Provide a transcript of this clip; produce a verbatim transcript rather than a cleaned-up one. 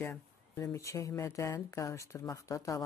Əlimi çəkmədən qarışdırmaqda davam.